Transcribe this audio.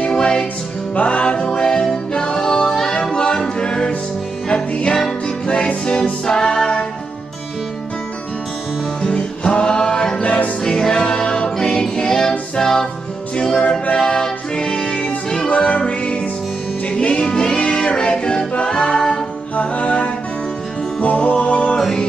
Waits by the window and wonders at the empty place inside. Heartlessly helping himself to her bad dreams, he worries, did he hear a goodbye? Poor.